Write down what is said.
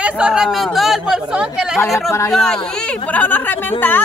Eso remendó el bolsón que le rompió allí, por eso lo remendado.